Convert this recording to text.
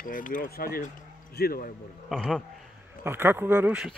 To je bilo, sad je zidova je oboreno. Aha. A kako ga rušite?